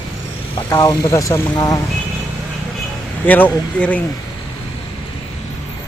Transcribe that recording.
Pakaon ba ta sa mga iro ug iring.